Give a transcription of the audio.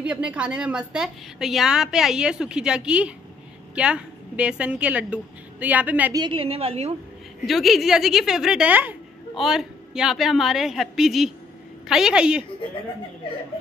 भी अपने खाने में मस्त है। तो यहाँ पे आई है सुखीजा की क्या बेसन के लड्डू, तो यहाँ पे मैं भी एक लेने वाली हूँ जो कि जीजा जी की फेवरेट है। और यहाँ पे हमारे हैप्पी जी, खाइए खाइए।